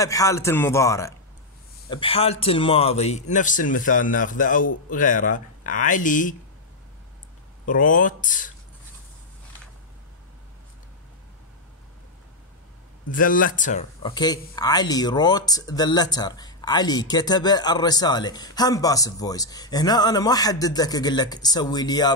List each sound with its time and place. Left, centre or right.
0.0 s a man's voice: centre
7.6 s a man's voice: left
13.1 s speech: left